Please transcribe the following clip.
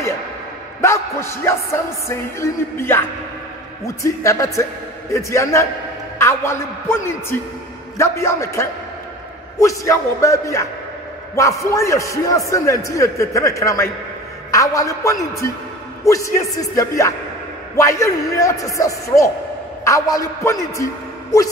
Yɛ na kɔhyia Samson yere no bi a, wo ti ɛbɛte. Eti ɛnɛ awale bɔne nti, da bi a mekɛ wohyia wɔ baa bi a wafo ayɛ hwea sɛ 1983 kraman. Awale bɔne nti, wohyia sister bi a wayɛ nwea te sɛ sorɔ. Awale bɔne nti.